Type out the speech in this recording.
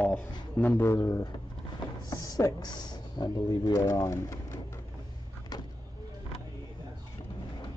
Number 6, I believe we are on.